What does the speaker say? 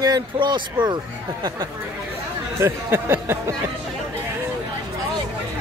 And prosper.